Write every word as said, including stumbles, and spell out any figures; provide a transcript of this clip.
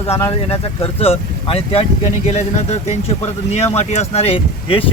जाणार येण्याचा खर्च आणि त्या ठिकाणी गेल्यानंतर त्यांचे परत नियम अटी असणारे हे.